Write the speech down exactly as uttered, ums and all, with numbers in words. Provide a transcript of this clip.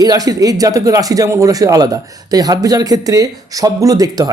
এই রাশির এই জাতকের রাশি যেমন, ও রাশি আলাদা। তাই হাত বিচারের ক্ষেত্রে সবগুলো দেখতে হয়।